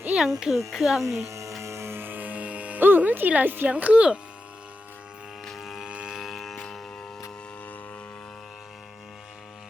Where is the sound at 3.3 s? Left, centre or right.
Right.